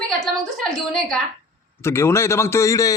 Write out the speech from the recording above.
घेतला मग दुसऱ्याला घेऊ नये का? तर घेऊ नाही तर मग तो इडे.